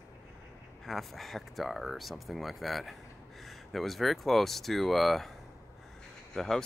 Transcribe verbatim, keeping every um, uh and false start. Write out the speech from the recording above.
Half a hectare or something like that. That was very close to uh, the house.